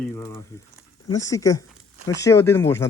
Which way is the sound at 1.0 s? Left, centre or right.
Centre.